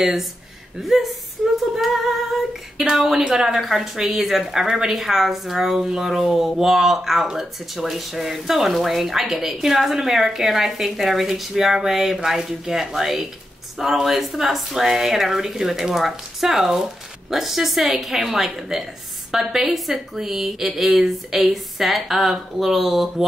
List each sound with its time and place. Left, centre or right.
0.0 s speech: centre
0.8 s female singing: centre
7.2 s speech: centre